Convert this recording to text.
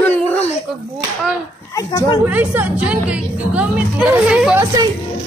Mura mo kagbuang. Ay, kakal. Ay, sa dyan kay gagamit mo. Pasay.